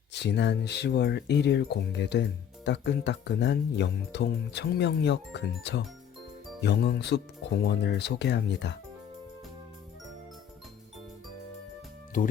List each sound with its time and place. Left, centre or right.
0.1 s speech: left
12.1 s speech: left